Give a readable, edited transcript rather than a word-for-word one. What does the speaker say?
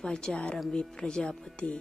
आरंभी प्रजापती.